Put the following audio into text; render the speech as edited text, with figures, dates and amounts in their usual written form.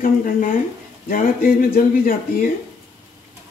कम करना है, ज़्यादा तेज़ में जल भी जाती है।